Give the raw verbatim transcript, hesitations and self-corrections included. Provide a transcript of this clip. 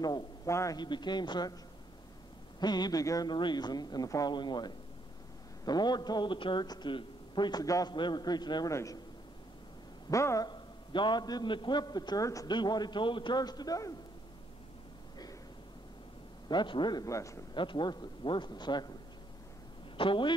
Know why he became such? He began to reason in the following way. The Lord told the church to preach the gospel to every creature in every nation. But God didn't equip the church to do what he told the church to do. That's really blasphemy. That's worse, worse than sacrilege. So we